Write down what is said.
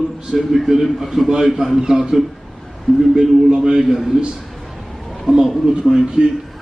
Sevdiklerim, akrabayı tahlukatım, bugün beni uğurlamaya geldiniz. Ama unutmayın ki